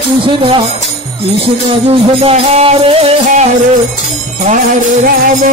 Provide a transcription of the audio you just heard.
Krishna Krishna Krishna Hare Hare, Hare Ram.